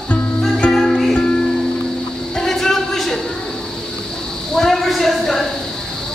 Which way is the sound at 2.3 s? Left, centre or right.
Centre.